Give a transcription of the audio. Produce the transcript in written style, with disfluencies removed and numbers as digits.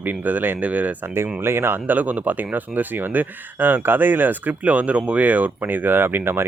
அப்படின்றதுல எந்த வேறு சந்தேகமும் இல்லை. ஏன்னா அந்த அளவுக்கு வந்து பார்த்திங்கன்னா சுந்தர்சி வந்து கதையில் ஸ்கிரிப்டில் வந்து ரொம்பவே ஒர்க் பண்ணியிருக்காரு அப்படின்ற மாதிரி.